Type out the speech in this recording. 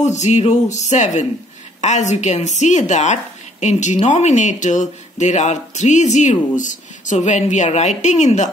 007. As you can see that in denominator there are 3 zeros. So when we are writing in the